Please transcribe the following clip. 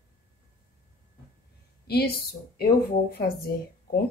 Isso eu vou fazer com